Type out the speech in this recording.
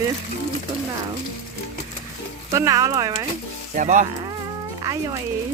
ต้นหนาว ต้นหนาวอร่อยไหม แซ่บบ่ อร่อย